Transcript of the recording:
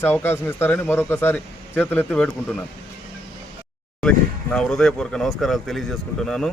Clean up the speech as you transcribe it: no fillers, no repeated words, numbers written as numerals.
అవకాశం ఇస్తారని మరొకసారి చేతులెత్తి వేడుకుంటున్నాను. నా హృదయపూర్వక నమస్కారాలు తెలియజేసుకుంటున్నాను.